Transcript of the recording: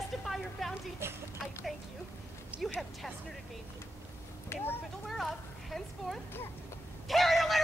Justify your bounty. I thank you. You have testnerded me. In requital whereof, henceforth, carry your